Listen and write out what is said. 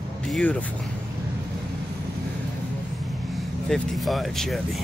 Beautiful. 55 Chevy.